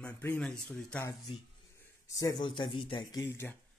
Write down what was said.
Ma prima di salutarvi, se la vostra vita è grigia,